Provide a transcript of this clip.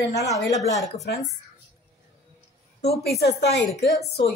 வேணாலும் அவைலபிளாக இருக்குது ஃப்ரெண்ட்ஸ். 2 பீசஸ் தான் இருக்குது. ஸோ.